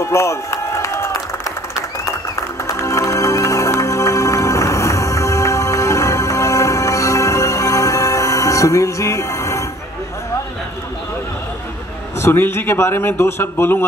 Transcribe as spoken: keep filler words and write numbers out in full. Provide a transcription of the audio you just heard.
Applause. Sunil ji Sunil ji के बारे में दो शब्द बोलूंगा।